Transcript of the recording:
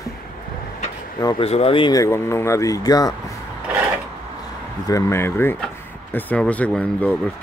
Abbiamo preso la linea con una riga di 3 metri e stiamo proseguendo per